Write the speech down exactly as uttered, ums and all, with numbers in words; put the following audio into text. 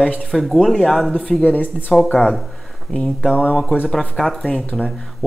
Oeste foi goleado do Figueirense desfalcado. Então é uma coisa para ficar atento, né?